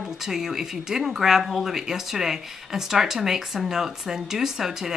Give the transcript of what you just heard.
To you. If you didn't grab hold of it yesterday and start to make some notes, then do so today.